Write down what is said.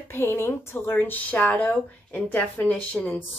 Painting to learn shadow and definition and